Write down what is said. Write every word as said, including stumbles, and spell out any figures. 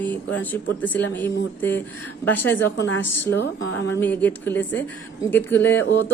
কোরআন শরীফ পড়তেছিলাম। এই মুহূর্তে বাসায় যখন আসলো, আমার মেয়ে গেট খুলেছে, গেট খুলে ও তো।